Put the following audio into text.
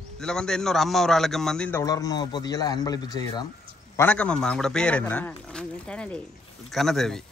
இதில் வந்து இன்னொரு அம்மா ஒரு ஆளுக்கும் வந்து இந்த உலர்ண பொதிகளை அன்பளிப்பு செய்கிறோம். வணக்கம் அம்மா, உங்களோட பேர் என்ன? கனதேவி. கனதேவி.